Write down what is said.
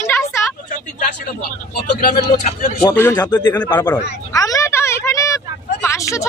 রাস্তা। কতজন ছাত্রছাত্রী এখানে পারাপার হয়? আমরা তাও এখানে 500।